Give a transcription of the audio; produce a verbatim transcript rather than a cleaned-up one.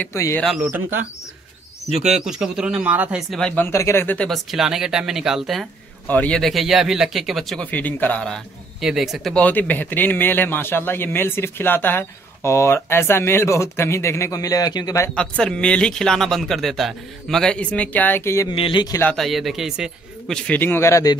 एक तो ये रहा लोटन का, जो कि कुछ कबूतरों ने मारा था इसलिए भाई बंद करके रख देते, बस खिलाने के टाइम में निकालते हैं। और ये देखिए ये अभी लक्के के बच्चे को फीडिंग करा रहा है, ये देख सकते हैं बहुत ही बेहतरीन मेल है माशाल्लाह। ये मेल सिर्फ खिलाता है और ऐसा मेल बहुत कम ही देखने को मिलेगा, क्योंकि भाई अक्सर मेल ही खिलाना बंद कर देता है, मगर इसमें क्या है कि ये मेल ही खिलाता है। ये देखिए इसे कुछ फीडिंग वगैरह दे।